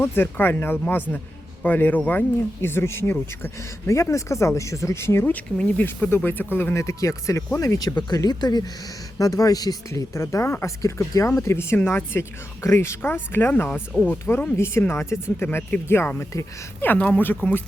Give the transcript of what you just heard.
Дзеркальне алмазне полірування і зручні ручки. Ну, я б не сказала, що зручні ручки. Мені більш подобається, коли вони такі, як силіконові чи бакелітові, на 2,6 літра. Да? А скільки в діаметрі? 18, кришка скляна з отвором 18 см в діаметрі. Ні, ну а може, комусь.